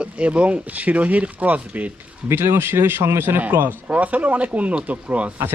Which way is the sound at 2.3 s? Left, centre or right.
Right.